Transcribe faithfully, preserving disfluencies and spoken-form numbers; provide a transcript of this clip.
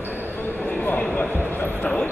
Второй?